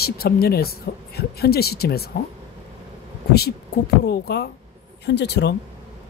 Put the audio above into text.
13년에서 현재 시점에서 99%가 현재처럼.